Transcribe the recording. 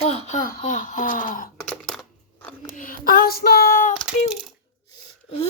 Ha ha ha ha. Asla. Piu.